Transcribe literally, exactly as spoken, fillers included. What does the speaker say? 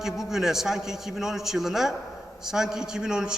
Bugüne, sanki iki bin on üç yılına, sanki iki bin on üç